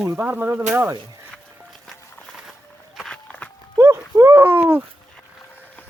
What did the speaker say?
পাহাৰ মাজে মাজে বেৰাব লাগে।